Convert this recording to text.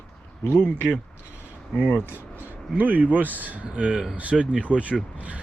лунки. От. Ну і ось сьогодні хочу.